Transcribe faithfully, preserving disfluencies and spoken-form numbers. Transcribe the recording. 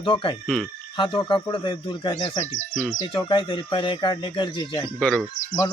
धोका आहे, हम्म. हा धोका कुठेतरी दूर करण्यासाठी हम्म. त्याच्यावर काहीतरी पर्याय काढणे गरजेचे आहे. बरोबर. म्हणून.